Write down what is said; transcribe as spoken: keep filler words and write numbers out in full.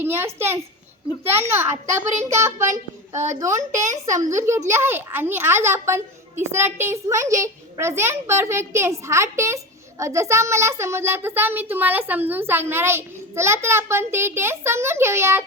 Continuous tense. मित्रांनो, आतापर्यंत आपण अ, दोन टेन्स समजून घेतले आहे आणि आज आपण तिसरा टेन्स म्हणजे present perfect tense. हा टेन्स अ, जसा मला समजला तसा मी तुम्हाला समजून सांगणार आहे. चला तर आपण ते टेन्स समजून घेऊयात.